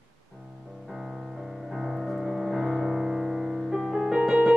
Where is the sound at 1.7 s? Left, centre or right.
Centre.